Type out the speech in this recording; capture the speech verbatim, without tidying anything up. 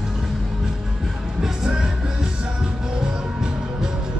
Nichts hält mich am Boden.